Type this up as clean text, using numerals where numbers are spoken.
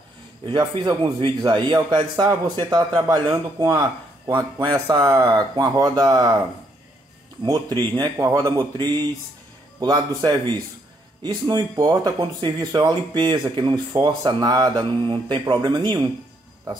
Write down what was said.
Eu já fiz alguns vídeos aí, aí o cara disse: ah, você está trabalhando com a roda motriz, né? Com a roda motriz pro lado do serviço. Isso não importa quando o serviço é uma limpeza, que não força nada, não tem problema nenhum, tá?